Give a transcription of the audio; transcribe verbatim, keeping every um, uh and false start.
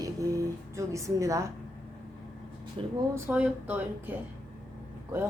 여기 쭉 있습니다. 그리고 소엽도 이렇게 있고요.